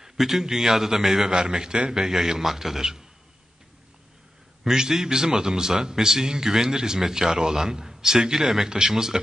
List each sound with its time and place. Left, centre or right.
0.2 s a man's voice: centre
1.2 s a man's voice: right
2.0 s a man's voice: centre
4.6 s a man's voice: centre